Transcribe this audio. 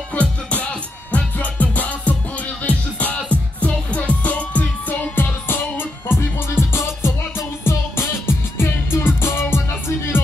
Question ass and drop the round some bootylicious ass. So fresh, so clean, so got a soul hood. My people in the club, so I know it's so good. Came through the door and I seen it.